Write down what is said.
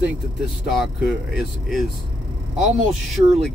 Think that this stock is almost surely